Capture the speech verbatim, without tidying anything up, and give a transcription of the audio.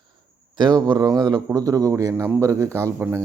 தேவைப்படுறவங்க அதில் கொடுத்துருக்கக்கூடிய நம்பருக்கு கால் பண்ணுங்கள்.